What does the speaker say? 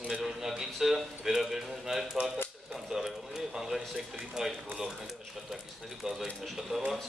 Մեր օրինագիծը վերաբերում է նաև քաղաքացիական ծառայողների և հանրային սեկտորի այլ ոլորտների աշխատակիցների բազային աշխատավարձ։